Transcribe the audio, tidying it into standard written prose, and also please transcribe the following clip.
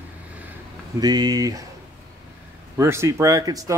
The rear seat bracket's done.